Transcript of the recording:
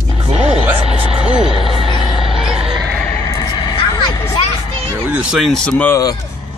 Cool, that was cool. I like that. Yeah, we just seen some.